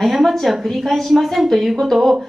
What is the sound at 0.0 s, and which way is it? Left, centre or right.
A woman's voice, centre.